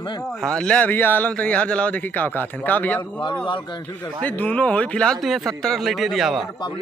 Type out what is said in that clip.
हाँ ले भैया आलम तनी हर जलाओ देखी का कहत हैं का भैया। वॉलीबॉल कैंसिल कर। नहीं दोनों होई, फिलहाल तू यहाँ 70 लाइटें दिया हुआ।